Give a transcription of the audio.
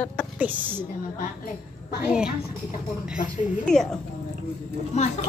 Petis. Dengan Pak Le. Pak Le masak kita kurang bakso. Iya. Masak.